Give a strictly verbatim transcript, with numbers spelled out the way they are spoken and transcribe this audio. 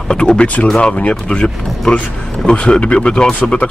A tu oběť si hledá vně, protože proč, jako, kdyby obětoval sebe, tak